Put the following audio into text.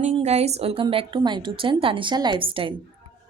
Morning guys, welcome back to my YouTube channel Tanisha lifestyle.